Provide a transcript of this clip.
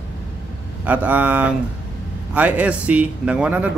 At ang ISC ng 100